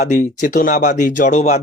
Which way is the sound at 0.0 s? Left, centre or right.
Left.